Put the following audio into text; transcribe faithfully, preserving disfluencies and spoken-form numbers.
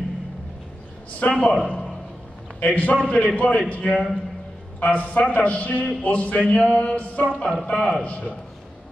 Saint Paul exhorte les Corinthiens à s'attacher au Seigneur sans partage.